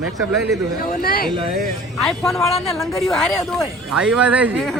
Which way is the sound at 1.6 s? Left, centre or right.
Centre.